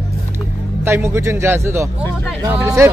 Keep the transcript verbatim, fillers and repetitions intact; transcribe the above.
Tai Mokokchung যা আছে তো।